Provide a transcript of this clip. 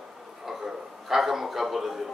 ఒక కాకమ్మ కబుర్లు.